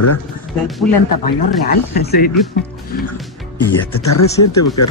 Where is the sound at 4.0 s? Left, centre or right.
Left.